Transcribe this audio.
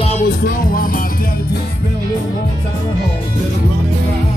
I was grown, why my daddy didn't spend a little more time at home instead of running round.